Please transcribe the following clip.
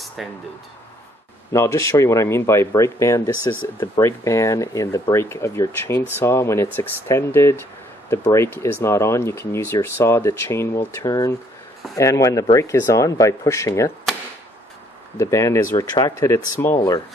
Extended. Now I'll just show you what I mean by a brake band. This is the brake band in the brake of your chainsaw. When it's extended, the brake is not on. You can use your saw, the chain will turn. And when the brake is on, by pushing it, the band is retracted, it's smaller.